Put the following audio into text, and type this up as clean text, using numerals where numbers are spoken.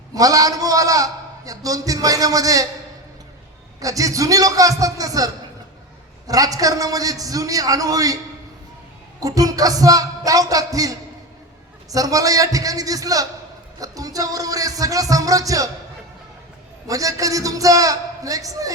मला अनुभव आला या 2-3 महिन्यामध्ये का जी जुनी लोक असतात ना सर, राजकारणामध्ये जुनी अनुभवी कुठून कसा डाव टाकतील. सर, मला या ठिकाणी दिसलं तर तुमच्या बरोबर हे सगळं साम्राज्य म्हणजे कधी तुमचा फ्लेक्स नाही.